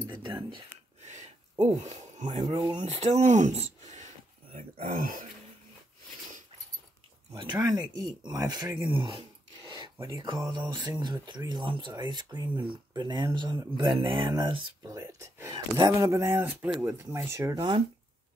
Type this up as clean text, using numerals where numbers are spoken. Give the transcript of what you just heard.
The dungeon. Oh, my Rolling Stones. Like, oh. I was trying to eat my friggin', what do you call those things with 3 lumps of ice cream and bananas on it? Banana split. I was having a banana split with my shirt on.